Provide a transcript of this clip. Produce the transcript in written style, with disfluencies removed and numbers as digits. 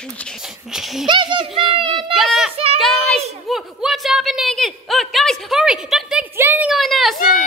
This is very unnecessary! Guys, what's happening? Guys, hurry! That thing's gaining on us!